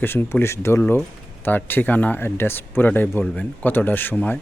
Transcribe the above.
Police ধরলো, তার ঠিকানা অ্যাড্রেস পুরোটাই বলবেন, কতটা সময়।